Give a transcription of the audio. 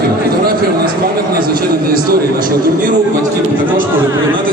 Фотографія у нас пам'ятна, звичайно, для історії нашого турніру. Батьки також можуть приєднатися.